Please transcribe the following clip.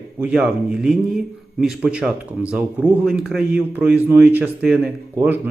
Уявні лінії між початком заокруглень країв проїзної частини кожної.